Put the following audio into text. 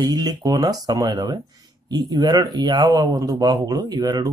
ಇಲ್ಲಿ ಕೋನ ಸಮ ಇದಾವೆ. ಇವೆರಡು ಯಾವ ಒಂದು ಬಾಹುಗಳು, ಇವೆರಡು.